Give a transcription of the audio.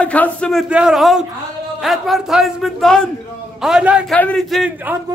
Customer, they are out. Advertisement done. I like everything. I'm